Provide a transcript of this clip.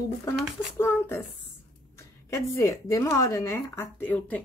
Adubo para nossas plantas. Quer dizer, demora, né? Eu